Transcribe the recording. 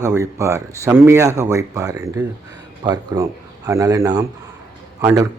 வைப்பார், செம்மையாக வைப்பார் என்று பார்க்கிறோம். அதனால் நாம் ஆண்டவர்.